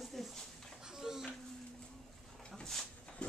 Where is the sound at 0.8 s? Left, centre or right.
Centre.